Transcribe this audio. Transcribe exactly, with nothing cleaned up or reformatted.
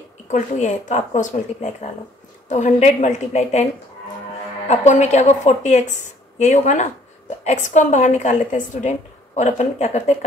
Equal to ये है, तो आप क्रॉस मल्टीप्लाई करा लो। तो hundred multiply ten upon में क्या होगा, फोर्टी एक्स, यही होगा ना। तो एक्स को हम बाहर निकाल लेते हैं स्टूडेंट, और अपन क्या करते हैं।